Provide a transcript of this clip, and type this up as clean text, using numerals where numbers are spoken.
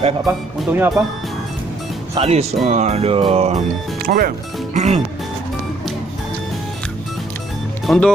Apa? Untungnya apa? Sadis. Aduh. Oke. Untuk